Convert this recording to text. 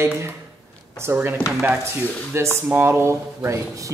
So we're gonna come back to this model right